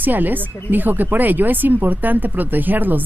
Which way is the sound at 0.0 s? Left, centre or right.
Right.